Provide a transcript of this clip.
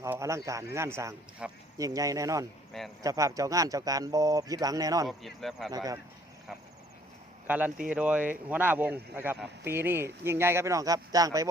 เอาอลังการงานสร้าง ครับ ยิ่งใหญ่แน่นอน แม่นครับ เจ้าภาพเจ้างานเจ้าการบ่ผิดหวังแน่นอน บ่ผิดและพลาด นะครับ ครับ การันตีโดยหัวหน้าวงนะครับ ครับ ปีนี้ยิ่งใหญ่ครับพี่น้องครับ จ้างไป